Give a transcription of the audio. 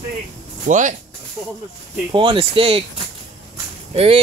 What? I'm pulling the stake. Pulling the stake. There he